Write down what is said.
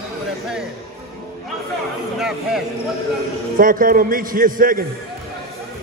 For that pass. He's not passing. Foul called on Meech, his second.